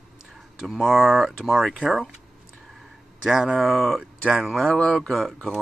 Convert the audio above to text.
DeMarre Carroll, Danilo.